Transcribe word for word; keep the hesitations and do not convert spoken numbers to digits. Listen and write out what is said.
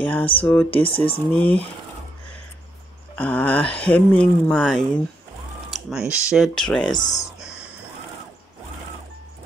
Yeah, so this is me uh, hemming my my shirt dress.